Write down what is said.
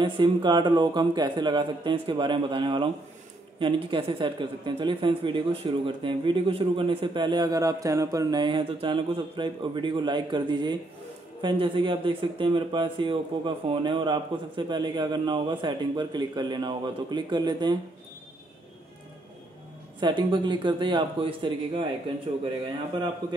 SIM card lock हम कैसे लगा सकते हैं इसके बारे में बताने वाला हूँ, यानी कि कैसे सेट कर सकते हैं। चलिए फ्रेंड्स वीडियो को शुरू करते हैं। वीडियो को शुरू करने से पहले अगर आप चैनल पर नए हैं तो चैनल को सब्सक्राइब और वीडियो को लाइक कर दीजिए। फ्रेंड्स जैसे कि आप देख सकते हैं मेरे पास ये ओप्पो का फ़ोन है और आपको सबसे पहले क्या करना होगा, सेटिंग पर क्लिक कर लेना होगा। तो क्लिक कर लेते हैं। सेटिंग पर क्लिक करते ही आपको इस तरीके का आइकन शो करेगा। यहाँ पर आपको क्या